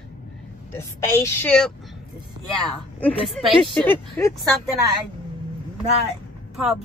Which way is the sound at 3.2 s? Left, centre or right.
Left.